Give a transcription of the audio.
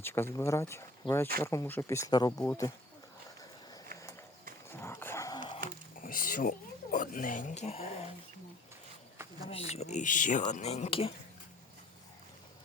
Збирати вечором уже після роботи. Так, ось одненьке. Ось іще одненьке.